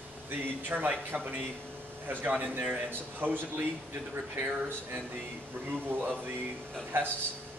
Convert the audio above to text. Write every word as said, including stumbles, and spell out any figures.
The termite company has gone in there and supposedly did the repairs and the removal of the pests.